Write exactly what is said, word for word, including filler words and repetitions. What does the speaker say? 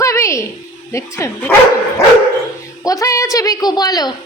খাবি? দেখছেন দেখছেন? কোথায় আছে বিকু বলো।